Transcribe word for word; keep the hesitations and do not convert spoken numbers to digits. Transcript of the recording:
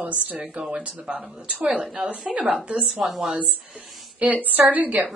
To go into the bottom of the toilet. Now the thing about this one was it started to get